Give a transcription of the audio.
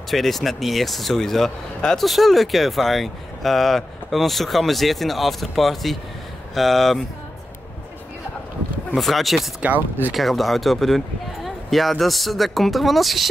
Tweede is net niet eerste sowieso. Het was wel een leuke ervaring. We hebben ons toch geamuseerd in de afterparty. Mijn vrouwtje heeft het kou, dus ik ga haar op de auto open doen. Ja, dat komt ervan als je